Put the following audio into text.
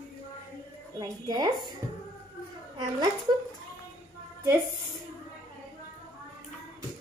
Like this. And let's put this.